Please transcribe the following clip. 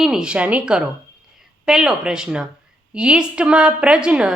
નિશાની કરો. પહેલો પ્રશ્ન, યીસ્ટમાં પ્રજનન.